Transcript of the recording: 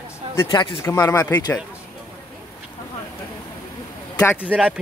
The taxes come out of my paycheck. Taxes that I pay.